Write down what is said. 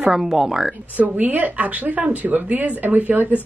From Walmart. So we actually found two of these and we feel like this